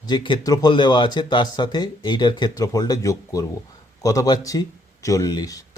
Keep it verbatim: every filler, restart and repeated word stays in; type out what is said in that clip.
যে ক্ষেত্রফল দেওয়া আছে তার সাথে এইটার ক্ষেত্রফলটা যোগ করব। কত পাচ্ছি? চল্লিশ।